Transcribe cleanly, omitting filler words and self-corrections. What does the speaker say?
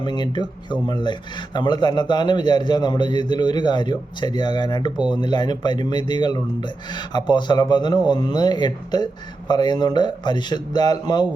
Into human life. നമ്മൾ തന്നെത്താനെ വിചാരിച്ചാൽ നമ്മുടെ ജീവിതത്തിൽ ഒരു കാര്യവും ശരിയാകാനായിട്ട് പോകുന്നില്ല. അതിന് പരിമിതികളുണ്ട്. അപ്പോസ്തലപ്രവർത്തനം 1:8 പറയുന്നുണ്ട്, പരിശുദ്ധാത്മാവ്.